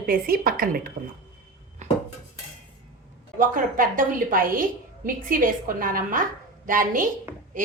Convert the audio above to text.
కలిపేసి పక్కన పెట్టుకుందాం. ఒక పెద్ద ఉల్లిపాయ మిక్సీ వేసుకున్నానమ్మా, దాన్ని.